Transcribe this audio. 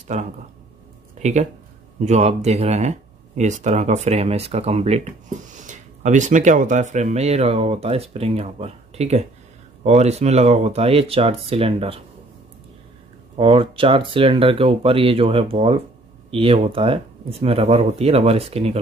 तरह का, ठीक है, जो आप देख रहे हैं ये इस तरह का फ्रेम है इसका कंप्लीट। अब इसमें क्या होता है, फ्रेम में ये लगा होता है स्प्रिंग यहाँ पर, ठीक है, और इसमें लगा होता है ये चार्ज सिलेंडर, और चार्ज सिलेंडर के ऊपर ये जो है वॉल्व ये होता है, इसमें रबर होती है, रबर इसकी निकल।